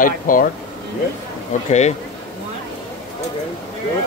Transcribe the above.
Pork. Yes. Okay. Okay. Good.